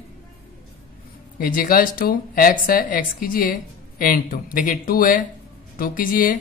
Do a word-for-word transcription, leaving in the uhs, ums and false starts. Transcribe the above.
Is equals to x है, x कीजिए, into देखिए टू है, टू कीजिए।